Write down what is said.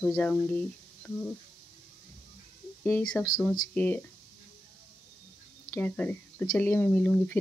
हो जाऊंगी। तो यही सब सोच के क्या करें। तो चलिए मैं मिलूँगी फिर।